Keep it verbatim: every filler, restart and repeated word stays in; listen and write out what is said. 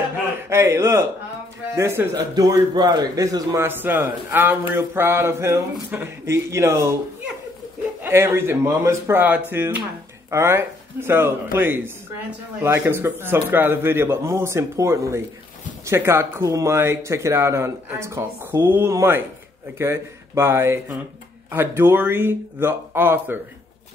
Hey, look. Right. This is Adori Broderick. This is my son. I'm real proud of him. He, you know, everything. Mama's proud too. All right? So, please, like and subscribe to the video. But most importantly, check out Cool Mike. Check it out on, it's called Cool Mike, okay? By hmm? Adori the author.